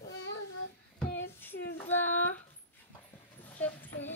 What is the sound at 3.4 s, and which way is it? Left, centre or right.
Dog, left.